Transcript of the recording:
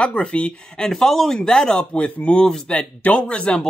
choreography and following that up with moves that don't resemble